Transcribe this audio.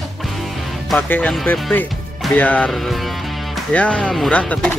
Pakai NPP biar ya murah tapi.